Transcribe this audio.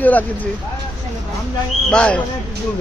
Rakesh ji, bye.